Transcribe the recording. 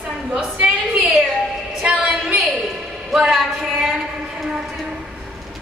Son, you're standing here telling me what I can and cannot do.